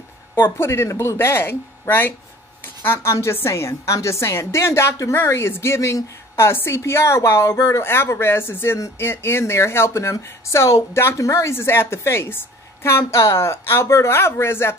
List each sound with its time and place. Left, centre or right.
0.4 s a woman's voice: left